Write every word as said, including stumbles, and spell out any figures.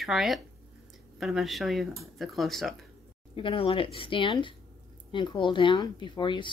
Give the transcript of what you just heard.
Try it, but I'm gonna show you the close-up. You're gonna let it stand and cool down before you